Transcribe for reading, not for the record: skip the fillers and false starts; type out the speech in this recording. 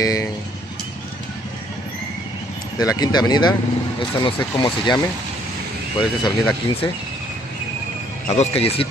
De la Quinta Avenida. Esta no sé cómo se llame, por eso es Avenida 15. A dos callecitas.